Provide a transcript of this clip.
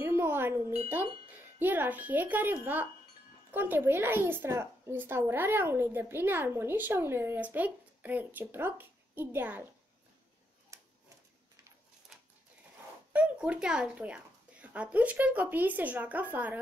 O anumită ierarhie care va contribui la instaurarea unei depline armonii și a unui respect reciproc ideal. În curtea altuia. Atunci când copiii se joacă afară,